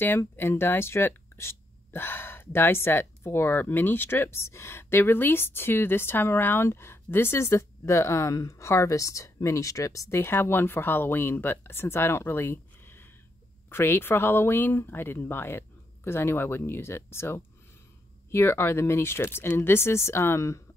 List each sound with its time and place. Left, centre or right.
0.4 s speech: left